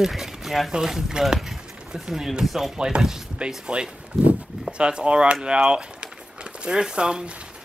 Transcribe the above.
Yeah, so this isn't even the sill plate, that's just the base plate. So that's all rotted out. There is some.